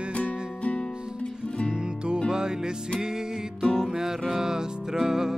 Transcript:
Tu bailecito me arrastra.